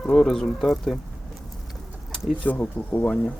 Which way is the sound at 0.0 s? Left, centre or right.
Centre.